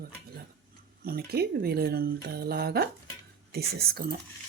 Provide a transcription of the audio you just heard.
ఇలా మనకి వీలైనంతలాగా తీసేసుకుందాం.